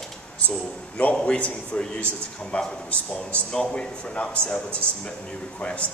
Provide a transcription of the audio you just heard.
So not waiting for a user to come back with a response, not waiting for an app server to submit a new request.